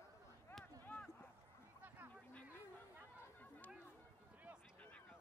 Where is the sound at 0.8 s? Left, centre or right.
Left.